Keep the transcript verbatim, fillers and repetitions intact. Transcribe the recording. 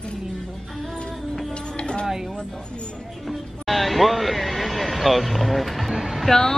Que lindo. Ai, eu adoro. What? Oh, Então,